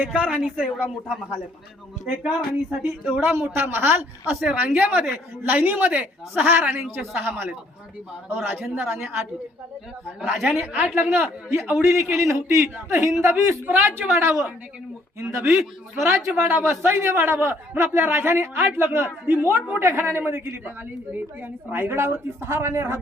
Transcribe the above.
एका राणीचा एवढा मोठा महाल आहे पहा. एका राणीसाठी एवढा मोठा महाल, असे रांगेमध्ये लाईनीमध्ये सहा राण्यांचे सहा महाल आहेत. अहो, राजेंद्र राणे आठ होते. राजाने आठ लग्न ही आवडीने केली नव्हती, तर हिंदवी स्वराज्य वाढावं, हिंदवी स्वराज्य वाढावं, सैन्य वाढावं म्हणून आपल्या राजाने आठ लग्न ही मोठमोठ्या घराण्यामध्ये केली पहा. रायगडावरती सहा राण्या राहत.